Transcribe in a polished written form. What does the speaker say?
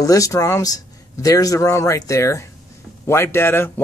List ROMs, there's the ROM right there. Wipe data,